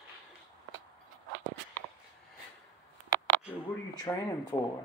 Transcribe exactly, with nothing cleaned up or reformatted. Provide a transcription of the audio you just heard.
Dude, what are you training for?